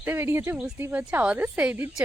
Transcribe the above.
বেরিয়েছে, বুঝতেই পারছি আমাদের সেই দিন।